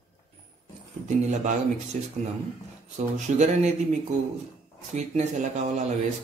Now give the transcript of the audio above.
దీన్ని ఇలా బాగా మిక్స్ చేసుకుందాము. సో షుగర్ అనేది మీకు స్వీట్నెస్ ఎలా కావాలో అలా వేసుకో.